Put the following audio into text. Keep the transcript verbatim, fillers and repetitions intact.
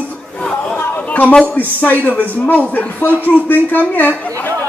Come out the side of his mouth. The full truth didn't come yet.